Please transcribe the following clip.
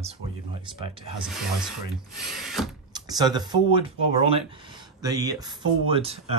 That's what you might expect. It has a Flyscreen. So the forward, while we're on it, the forward